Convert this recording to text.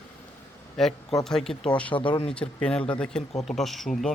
এক কথায় কিন্তু অসাধারণ। নিচের প্যানেলটা দেখেন কতটা সুন্দর।